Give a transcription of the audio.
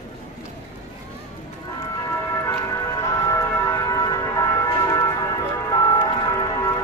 (no speech)